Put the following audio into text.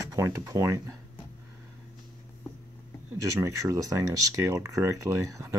Point to point. Just make sure the thing is scaled correctly. I